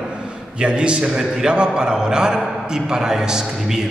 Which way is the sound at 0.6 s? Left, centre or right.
Right.